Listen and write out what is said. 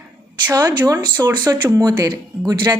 6 June 1674 Gujarat.